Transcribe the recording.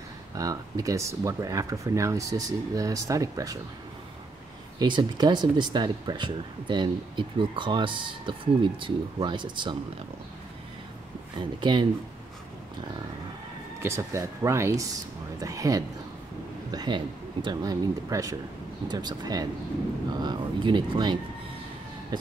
Because what we're after for now is just the static pressure. Okay, so because of the static pressure, then it will cause the fluid to rise at some level. And again, because of that rise, or the head in terms, I mean the pressure in terms of head or unit length,